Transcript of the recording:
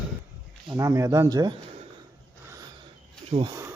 અને આ મેદાન છે. જો.